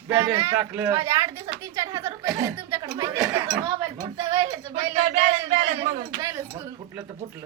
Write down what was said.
Balance टाकलं. माझ्या 8 दिवसात 3-4 हजार रुपये झाले तुमच्याकडे, माहिती आहे का? मोबाईल फुटतोय, ह्याचं बॅलन्स बॅलन्स म्हणून. बॅलन्स करून. फुटलं तर फुटलं.